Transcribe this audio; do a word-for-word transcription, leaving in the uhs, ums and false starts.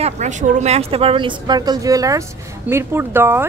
আপনারা শোরুমে আসতে পারবেন, স্পার্কল জুয়েলার্স, মিরপুর দশ।